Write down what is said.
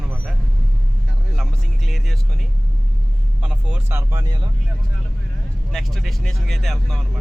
అనమాట. లంబసింగి క్లియర్ చేసుకొని మన ఫోర్స్ అర్బానియాలో నెక్స్ట్ డెస్టినేషన్కి అయితే వెళ్తున్నాం అనమాట.